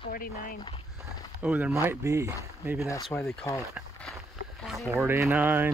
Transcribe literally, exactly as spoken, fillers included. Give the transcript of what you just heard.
forty-nine. Oh, there might be. Maybe that's why they call it forty-nine.